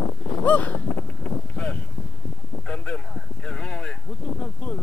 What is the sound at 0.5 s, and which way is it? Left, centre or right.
Speech, left.